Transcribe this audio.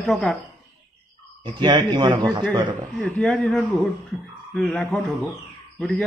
টকাত। এতিয়া কিমান হ'ব 700 টকা? এতিয়াৰ দিনত বহুত লাখত হ'ব। গতিকে।